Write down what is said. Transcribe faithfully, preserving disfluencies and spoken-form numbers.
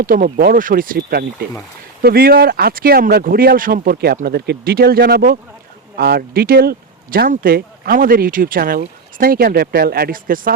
অন্যতম বড় সরীসৃপ প্রাণীতে। তো ভিউয়ার, আজকে আমরা ঘড়িয়াল সম্পর্কে আপনাদেরকে ডিটেল জানাবো। আর ডিটেল জানতে আমাদের YouTube channel snake and reptile অ্যাডিক্সকে।